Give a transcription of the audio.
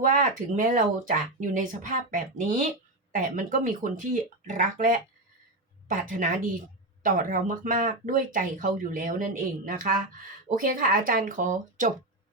ว่าถึงแม้เราจะอยู่ในสภาพแบบนี้ แต่มันก็มีคนที่รักและ ปรารถนาดีต่อเรามากๆด้วยใจเขาอยู่แล้วนั่นเองนะคะ โอเคค่ะ อาจารย์ขอจบ